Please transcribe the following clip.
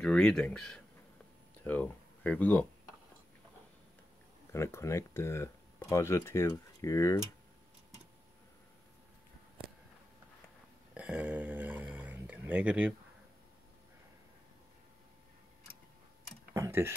The readings. So here we go. Gonna connect the positive here and the negative on this.